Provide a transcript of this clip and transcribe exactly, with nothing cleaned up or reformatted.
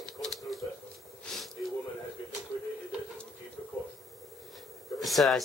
So as